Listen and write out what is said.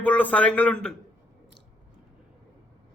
പോലുള്ള സ്ഥലങ്ങളുണ്ട്.